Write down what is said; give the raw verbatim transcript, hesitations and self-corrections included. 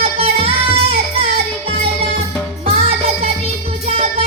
आहे तरी काय र? माझ्यासाठी तुझ्याकडं.